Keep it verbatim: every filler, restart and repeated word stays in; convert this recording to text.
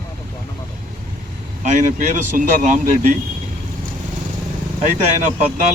ఆయన పేరు సుందర్ రామరెడ్డి. అయితే ఆయన పద్నాలుగు.